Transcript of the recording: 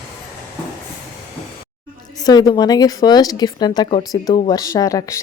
So ಇದು ಮನೆಗೆ first gift ಅಂತ ಕೊಡಿಸಿದ್ದು ವರ್ಷ. ರಕ್ಷಿತ್.